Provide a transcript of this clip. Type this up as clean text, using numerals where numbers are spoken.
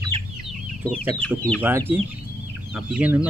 Το έχω φτιάξει το κλουβάκι να πηγαίνει.